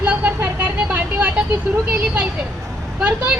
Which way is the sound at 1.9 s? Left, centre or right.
Centre.